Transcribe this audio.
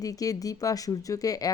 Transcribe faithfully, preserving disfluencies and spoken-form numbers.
এদিকে দীপা সূর্যকে।